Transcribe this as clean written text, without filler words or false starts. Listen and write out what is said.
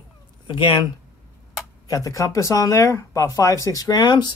Again, got the compass on there, about 5-6 grams.